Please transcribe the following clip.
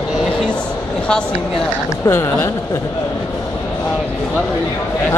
يخاص يمكن.